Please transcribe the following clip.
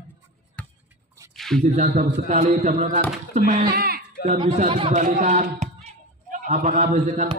Bisnis yang bagus sekali dan melakukan cemek dan bisa dikembalikan. Apakah bisa?